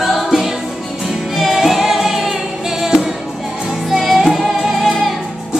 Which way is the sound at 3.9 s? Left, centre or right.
Centre.